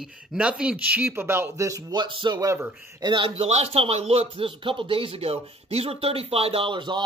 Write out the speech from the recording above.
Nothing cheap about this whatsoever. And the last time I looked, this a couple days ago, these were $35 off.